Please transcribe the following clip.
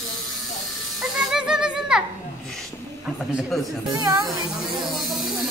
Isındı, ısındı, ısındı. Ne ısındı?